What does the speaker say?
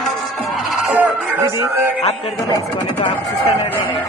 दीदी आप कर दो ना इसको, नहीं तो आप सिस्टर मेरे ले।